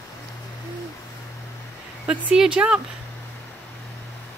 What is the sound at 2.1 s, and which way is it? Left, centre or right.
Speech, centre.